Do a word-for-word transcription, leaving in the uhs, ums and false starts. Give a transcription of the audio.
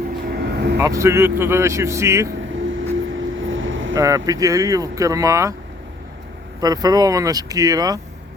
Абсолютно, до речі, всіх. Е, Підігрів керма, перфорована шкіра.